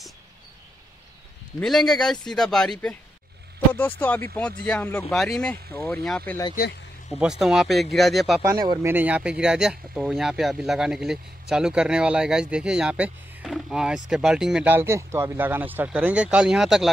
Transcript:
मिलेंगे गाइस सीधा बारी पे। तो दोस्तों अभी पहुंच गया हम लोग बारी में, और यहाँ पे लाके वो बस्ता वहाँ पे एक गिरा दिया पापा ने और मैंने यहाँ पे गिरा दिया। तो यहाँ पे अभी लगाने के लिए चालू करने वाला है गाइस। देखिए यहाँ पे इसके बाल्टी में डाल के तो अभी लगाना स्टार्ट करेंगे। कल यहाँ तक।